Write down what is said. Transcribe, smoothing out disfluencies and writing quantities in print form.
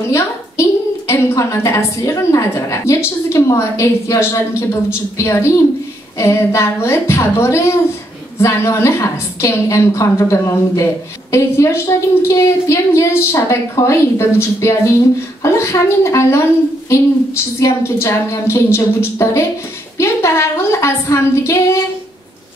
دنیا این امکانات اصلی رو ندارن. یه چیزی که ما احتیاج داریم که به وجود بیاریم در واقع تبار زنانه هست که این امکان رو به ما می‌ده. احتیاج داریم که بیایم یه شبکه‌هایی به وجود بیاریم. حالا همین الان این چیزی هم که جمعی هم که اینجا وجود داره، بیایم به هر حال از همدیگه.